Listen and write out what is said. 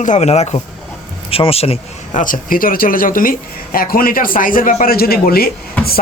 হবে না, রাখো, সমস্যা নেই। আচ্ছা, ভিতরে চলে যাও তুমি। এখন এটার সাইজের ব্যাপারে যদি বলি,